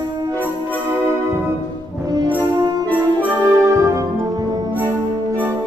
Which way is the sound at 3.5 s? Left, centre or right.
Right.